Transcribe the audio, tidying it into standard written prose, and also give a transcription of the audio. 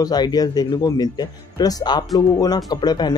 Ideas देखने को मिलते हैं। प्लस आप लोगों को ना कपड़े पहनने।